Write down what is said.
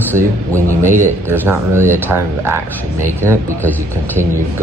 When you made it, there's not really a time of actually making it because you continued.